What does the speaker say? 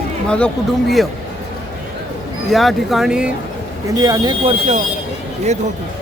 माझं कुटुंबीय या ठिकाणी गेली अनेक वर्ष येत होतो.